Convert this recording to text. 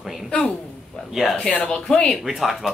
Queen. Ooh, I love Cannibal Queen. We talked about